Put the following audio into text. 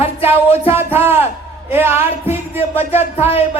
ખર્ચા ઓછા થાય, એ આર્થિક જે બચત થાય.